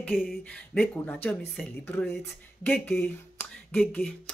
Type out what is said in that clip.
Gege, make una join me celebrate. Gege, gege.